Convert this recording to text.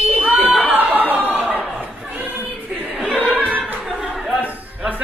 よし。